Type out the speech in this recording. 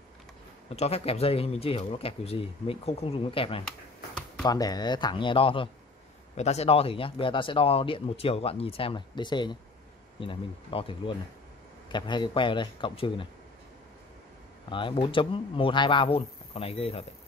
Nó cho phép kẹp dây nhưng mình chưa hiểu nó kẹp kiểu gì, mình không dùng cái kẹp này, toàn để thẳng nhà đo thôi. Bây giờ ta sẽ đo thử nhá. Bây giờ ta sẽ đo điện một chiều, các bạn nhìn xem này, DC nhé. Nhìn này, mình đo thử luôn này. Kẹp hai cái que vào đây, cộng trừ này. Đấy, 4.123V. Con này ghê thật đấy.